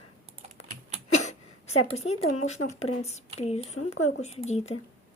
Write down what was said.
Все, поснідали, можна, в принципі, сумку якусь одіти.